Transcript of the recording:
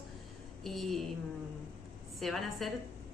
Y se van a hacer.